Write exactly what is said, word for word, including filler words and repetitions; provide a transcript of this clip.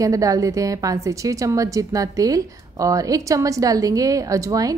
अंदर डाल देते हैं पाँच से छः चम्मच जितना तेल और एक चम्मच डाल देंगे अजवाइन।